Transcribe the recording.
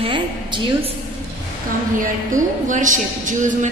है Jews come here to worship. Jews.